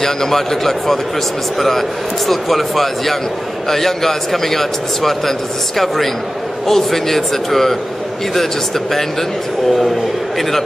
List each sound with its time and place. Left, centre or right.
0.0 s a man's voice: centre
6.7 s a man's voice: centre